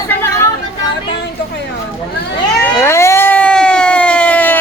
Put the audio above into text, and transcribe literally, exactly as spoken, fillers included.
Sa loob, ang dami. Ko kayo. Hey!